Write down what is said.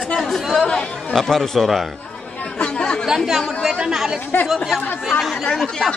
Apa harus orang? Dan yang madué nak alit khusus, yang madué nak alit.